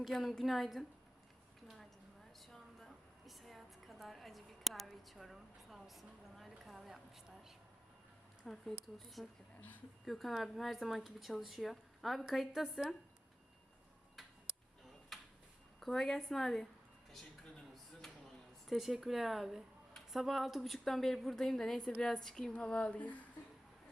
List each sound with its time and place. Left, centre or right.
0.1 s a woman's voice: centre
1.6 s a sound: centre
3.2 s a sound: centre
8.4 s a woman's voice: centre
9.6 s speech: left
10.1 s a woman's voice: centre
15.1 s a sound: centre
15.8 s a woman's voice: centre
18.7 s a woman's voice: centre
22.5 s speech: left
23.0 s speech: left